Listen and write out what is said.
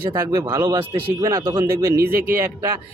থাকবে, ভালোবাসতে শিখবে না, তখন দেখবে নিজেকে একটা।